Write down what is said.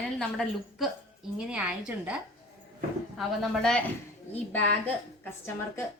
നമ്മുടെ ലുക്ക് ഇങ്ങനെ ആയിട്ടുണ്ട്. അപ്പോൾ നമ്മുടെ ഈ ബാഗ് കസ്റ്റമർക്ക്